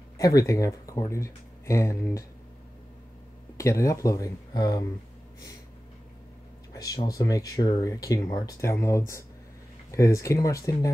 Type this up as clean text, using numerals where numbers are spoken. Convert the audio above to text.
everything I've recorded and get it uploading. I should also make sure Kingdom Hearts downloads, because Kingdom Hearts didn't.